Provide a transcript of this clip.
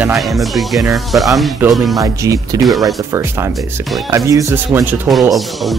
And I am a beginner, but I'm building my Jeep to do it right the first time, basically. I've used this winch a total of